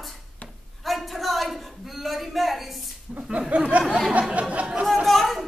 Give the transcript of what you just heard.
I tried Bloody Marys, blood.